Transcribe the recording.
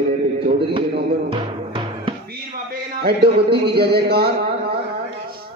चौधरी के नौकर। वीर बाबे के नाम। हेडो बद्दी की जय जयकार।